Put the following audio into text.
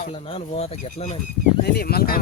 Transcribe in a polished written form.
ना अनुभव आता घेतला ना. नाही, मला काय.